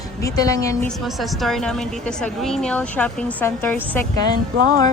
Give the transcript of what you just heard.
Dito lang yan mismo sa store namin dito sa Green Hill Shopping Center, second floor.